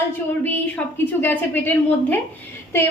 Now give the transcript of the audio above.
চর্বি সব কিছু গেছে পেটের মধ্যে। তো।